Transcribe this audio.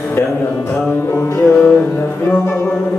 Đang lặng thầm ôm nhớ lạc lối.